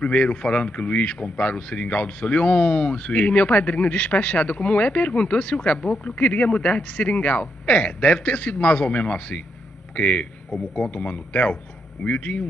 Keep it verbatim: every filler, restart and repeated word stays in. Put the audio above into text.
Primeiro falando que o Luiz comprara o seringal do seu Leôncio e... E meu padrinho, despachado como é, perguntou se o caboclo queria mudar de seringal. É, deve ter sido mais ou menos assim. Porque, como conta o Manutel, o miudinho.